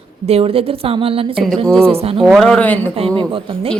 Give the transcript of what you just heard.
దేవుడి దగ్గర సామాన్లన్నీ శుభ్రం ఎందుకు? చేసేసాను. ఓడవడం ఎందుకు? టైం అయిపోతుంది.